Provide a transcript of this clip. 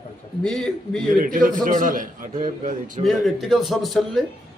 మీ మీ వ్యక్తిగత సమస్యలు, మీ వ్యక్తిగత సమస్యల్ని.